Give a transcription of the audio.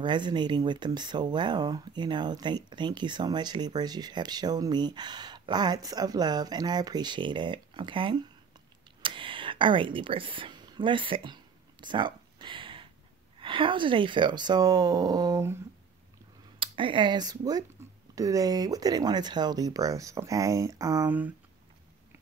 Resonating with them so well. You know, thank you so much, Libras. You have shown me lots of love and I appreciate it. Okay. All right, Libras. Let's see. So, how do they feel? So, I asked, what do they want to tell Libras? Okay.